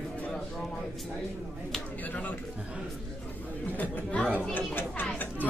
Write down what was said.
Yeah, draw another card. Bro.